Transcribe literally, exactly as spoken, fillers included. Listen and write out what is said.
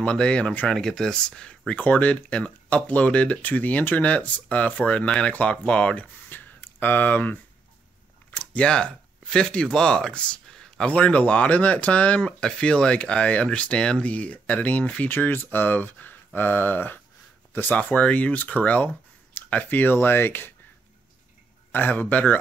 Monday, and I'm trying to get this recorded and uploaded to the internet uh, for a nine o'clock vlog. Um, yeah, fifty vlogs. I've learned a lot in that time. I feel like I understand the editing features of uh, the software I use, Corel. I feel like I have a better